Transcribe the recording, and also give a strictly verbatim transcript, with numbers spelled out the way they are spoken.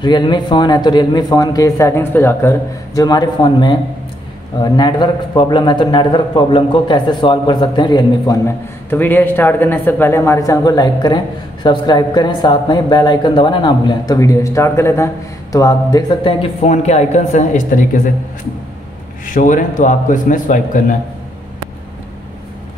Realme phone है तो Realme phone के सेटिंग्स पे जाकर जो हमारे फ़ोन में नेटवर्क प्रॉब्लम है तो नेटवर्क प्रॉब्लम को कैसे सॉल्व कर सकते हैं रियलमी फ़ोन में। तो वीडियो स्टार्ट करने से पहले हमारे चैनल को लाइक करें, सब्सक्राइब करें, साथ में ही बेल आइकन दबाना ना भूलें। तो वीडियो स्टार्ट कर लेते हैं। तो आप देख सकते हैं कि फ़ोन के आइकन्स हैं इस तरीके से शो हो रहे हैं, तो आपको इसमें स्वाइप करना है।